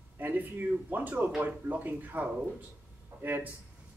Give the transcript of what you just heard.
And if you want to avoid blocking code, it